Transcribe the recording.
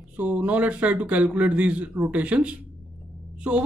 So now let's try to calculate these rotations. So